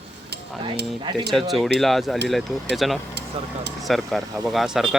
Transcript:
आणि त्याच्या जोडीला आज आलेला आहे तो, ह्याचं नाव सरकार. सरकार. हा बघा, हा सरकार.